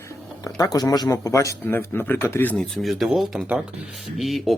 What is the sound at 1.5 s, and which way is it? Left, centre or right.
A man's voice, left.